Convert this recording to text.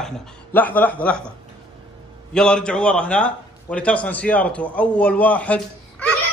إحنا. لحظة لحظة لحظة، يلا رجعوا ورا هنا، واللي تصل سيارته أول واحد.